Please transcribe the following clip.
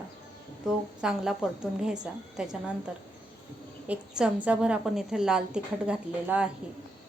तो चांगला परतून घ्यायचा. त्याच्यानंतर एक चमचाभर आपण इथे लाल तिखट घातलेला आहे.